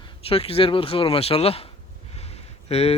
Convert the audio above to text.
Çok güzel bir ırkı var maşallah.